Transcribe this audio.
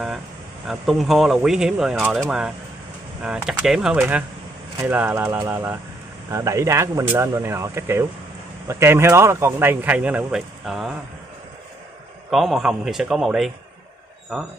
tung hô là quý hiếm rồi này nọ để mà chặt chém hả quý vị ha, hay là đẩy đá của mình lên rồi này nọ các kiểu. Và kèm theo đó là còn đây khay nữa nè quý vị. Đó, có màu hồng thì sẽ có màu đen. Đó.